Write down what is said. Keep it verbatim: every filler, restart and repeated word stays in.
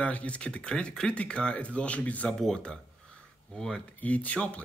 Есть какая-то критика, это должна быть забота. Вот. И теплый.